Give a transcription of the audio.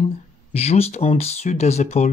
Juste en dessus des épaules.